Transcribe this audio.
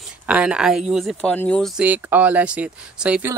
And I use it for music, all that shit. So if you